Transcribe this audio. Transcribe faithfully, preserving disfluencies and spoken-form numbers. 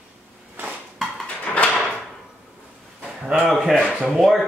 Okay, so more